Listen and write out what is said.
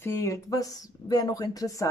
Fehlt, was wäre noch interessant.